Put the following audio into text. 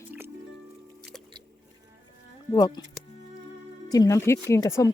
ลวก จิ้มน้ำพริกกินกับส้ม